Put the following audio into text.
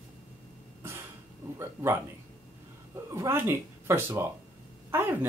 Rodney. Rodney, first of all, I have